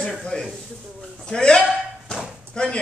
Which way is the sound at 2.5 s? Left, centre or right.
Centre.